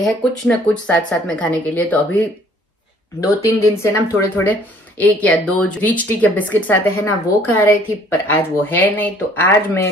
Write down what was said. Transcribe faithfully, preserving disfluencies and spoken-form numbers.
है कुछ ना कुछ साथ साथ में खाने के लिए। तो अभी दो तीन दिन से ना थोड़े थोड़े एक या दो रिच टी के बिस्किट्स आते हैं ना, वो खा रही थी, पर आज वो है नहीं, तो आज मैं।